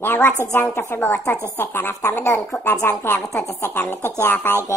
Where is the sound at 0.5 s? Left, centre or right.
Left.